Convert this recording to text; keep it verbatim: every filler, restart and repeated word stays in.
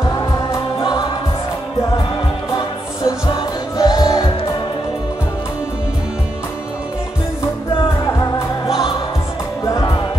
Bright, bright, sunshiny day. It is a bright, bright.